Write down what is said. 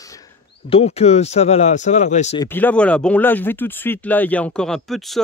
Donc ça va la redresser. Et puis là voilà, bon là je vais tout de suite, là il y a encore un peu de sol.